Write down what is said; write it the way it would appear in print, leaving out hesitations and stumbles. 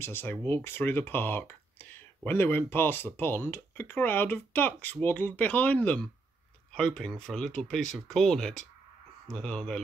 As they walked through the park. When they went past the pond, a crowd of ducks waddled behind them, hoping for a little piece of cornet. Oh, they're